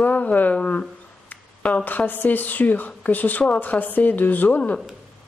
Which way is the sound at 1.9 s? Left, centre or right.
Left.